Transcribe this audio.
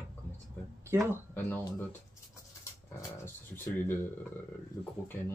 Comment il s'appelle? Kiel? Non, l'autre. Celui le gros canon.